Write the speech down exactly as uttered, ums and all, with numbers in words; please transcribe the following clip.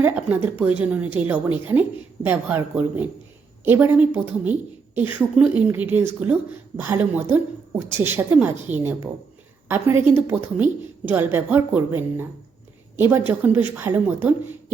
আপনাদের প্রয়োজন অনুযায়ী লবণ এখানে ব্যবহার করবেন। এবার আমি প্রথমেই এই শুকনো ইনগ্রিডিয়েন্টসগুলো ভালো মতন উচ্ছের সাথে মাখিয়ে নেব। আপনারা কিন্তু প্রথমেই জল ব্যবহার করবেন না। এবার যখন বেশ ভালো মতন।